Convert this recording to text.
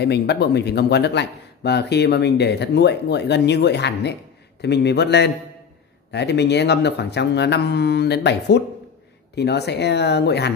Mình bắt buộc mình phải ngâm qua nước lạnh, và khi mà mình để thật nguội, nguội gần như nguội hẳn ấy thì mình mới vớt lên. Đấy, thì mình ngâm được khoảng trong 5 đến 7 phút thì nó sẽ nguội hẳn.